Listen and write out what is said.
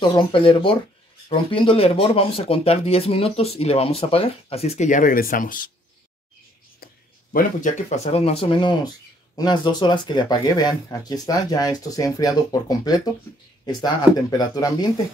Rompe el hervor. Rompiendo el hervor vamos a contar 10 minutos y le vamos a apagar. Así es que ya regresamos. Bueno, pues ya que pasaron más o menos unas 2 horas que le apagué, vean, aquí está, ya esto se ha enfriado por completo. Está a temperatura ambiente.